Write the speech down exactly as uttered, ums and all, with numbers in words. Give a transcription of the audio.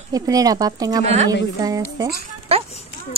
এইফালে ৰাবাব টেঙা ভনীয়ে গুচাই আছে।